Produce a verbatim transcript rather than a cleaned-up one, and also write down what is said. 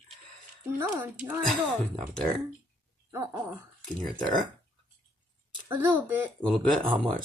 No, not at all. Not there? Uh-uh. Can you hear it there? A little bit. A little bit? How much?